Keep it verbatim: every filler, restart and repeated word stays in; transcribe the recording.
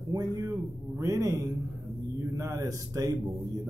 When you renting, you're not as stable, you know.